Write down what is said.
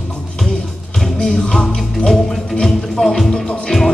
Kommt mehr. Mir ha gebrumelt in de Band und doch sie.